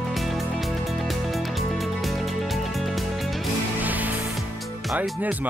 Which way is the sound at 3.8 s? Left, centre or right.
Right.